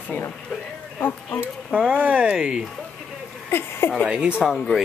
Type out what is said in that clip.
Feed him. Oh, oh. Hi. All right, he's hungry.